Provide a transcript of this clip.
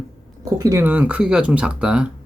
코끼리는 크기가 좀 작다.